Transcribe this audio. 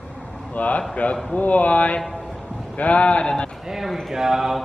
Look, good boy. Good, and then there we go.